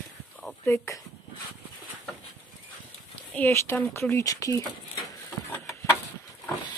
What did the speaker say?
O, pyk. Jeść tam króliczki.